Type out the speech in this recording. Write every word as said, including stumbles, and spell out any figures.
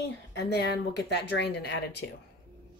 And then we'll get that drained and added too.